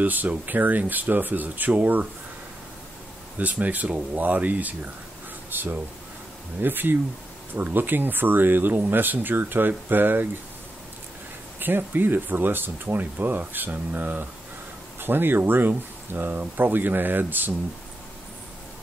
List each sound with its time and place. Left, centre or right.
0.0 s speech: right
3.3 s speech: right
11.6 s speech: right